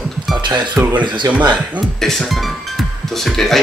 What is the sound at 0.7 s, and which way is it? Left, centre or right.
Speech, right.